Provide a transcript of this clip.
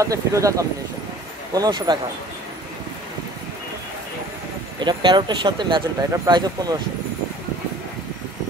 সাথে ফিরোজা কম্বিনেশন, 1500 টাকা। এটা প্যারটের সাথে ম্যাজেন্টা, এটার প্রাইসও 1500।